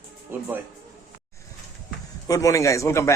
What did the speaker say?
Good boy. Good morning guys, welcome back.